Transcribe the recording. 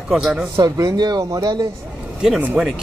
Cosas, ¿no? Sorprendió Evo Morales. Tienen un buen equipo.